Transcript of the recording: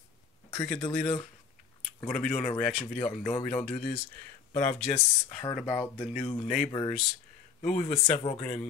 Cricket Deleter. I'm going to be doing a reaction video. I normally don't do this, but I've just heard about the new Neighbors movie with Seth Rogen and